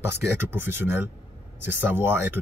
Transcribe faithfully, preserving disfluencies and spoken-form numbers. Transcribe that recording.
Parce qu'être professionnel, c'est savoir être.